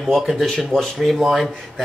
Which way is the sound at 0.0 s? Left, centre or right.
Centre.